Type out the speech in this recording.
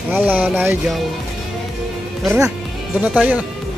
Hala, naigaw. Tara na, doon na tayo.